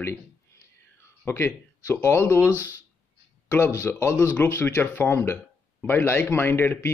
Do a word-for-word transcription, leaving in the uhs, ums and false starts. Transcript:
Okay, so all those clubs, all those groups which are formed by like-minded people.